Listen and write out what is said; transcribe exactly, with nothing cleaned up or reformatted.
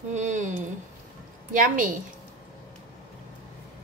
Mmm, yummy.